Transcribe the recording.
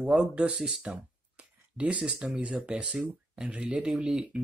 Throughout the system. This system is a passive and relatively